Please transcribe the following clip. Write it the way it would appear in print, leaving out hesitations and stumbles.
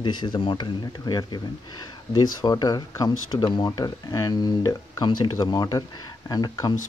This is the motor inlet we are given. This water comes to the motor and comes into the motor and comes.